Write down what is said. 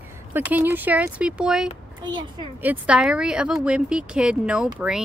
But can you share it, sweet boy? Oh, yeah, sure. It's Diary of a Wimpy Kid, No Brain.